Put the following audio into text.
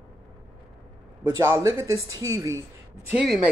But y'all look at this TV. TV makes